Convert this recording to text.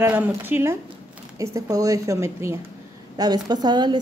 Para la mochila, este juego de geometría. La vez pasada les